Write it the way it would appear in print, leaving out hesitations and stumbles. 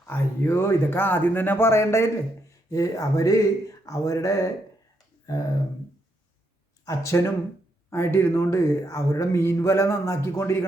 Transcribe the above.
അയ്യോ, ഇതൊക്കെ ആദ്യം തന്നെ പറയണ്ടായില്ലേ? അവർ അവരുടെ അച്ഛനും ആയിട്ടിരുന്നുകൊണ്ട് അവരുടെ മീൻ വല നന്നാക്കിക്കൊണ്ടിരിക്കണം.